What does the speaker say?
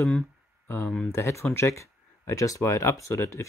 The headphone jack I just wired up so that if